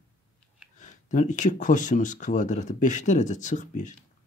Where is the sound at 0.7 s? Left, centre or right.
Left.